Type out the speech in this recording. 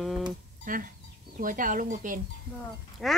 ม ฮะ ผัวเจ้าเอาลงบ่เป็น บ่.